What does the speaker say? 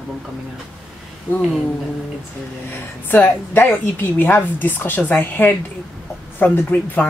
Album coming out. Ooh. And it's really amazing. So that your EP, we have discussions. I heard from the grapevine.